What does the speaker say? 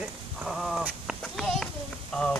Oh. Oh.